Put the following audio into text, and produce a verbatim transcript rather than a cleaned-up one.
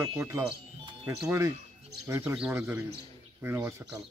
కోట్ల పెట్టుబడి రైతులకు ఇవ్వడం జరిగింది పోయిన వర్షాకాలం.